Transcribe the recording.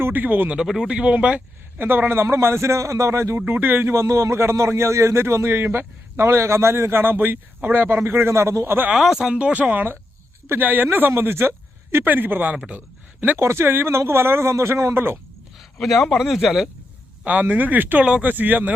ഡ്യൂട്ടിക്ക് പോകുന്നുണ്ട്. അപ്പോൾ ഡ്യൂട്ടിക്ക് പോകുമ്പോൾ എന്താ പറയുക, നമ്മുടെ മനസ്സിന് എന്താ പറയുക, ഡ്യൂട്ടി കഴിഞ്ഞ് വന്നു, നമ്മൾ കിടന്നുറങ്ങി, അത് എഴുന്നേറ്റ് വന്നു കഴിയുമ്പോൾ നമ്മൾ കന്നാലിനെ കാണാൻ പോയി, അവിടെ പറമ്പിക്കൂടെയൊക്കെ നടന്നു, അത് ആ സന്തോഷമാണ് ഇപ്പം എന്നെ സംബന്ധിച്ച് ഇപ്പം എനിക്ക് പ്രധാനപ്പെട്ടത്. പിന്നെ കുറച്ച് കഴിയുമ്പോൾ നമുക്ക് പല പല സന്തോഷങ്ങളുണ്ടല്ലോ. അപ്പോൾ ഞാൻ പറഞ്ഞു വെച്ചാൽ നിങ്ങൾക്ക് ഇഷ്ടമുള്ളവർക്ക് ചെയ്യാം.